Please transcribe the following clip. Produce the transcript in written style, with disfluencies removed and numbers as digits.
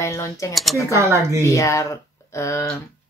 Lonceng ya teman-teman, lagi. Biar.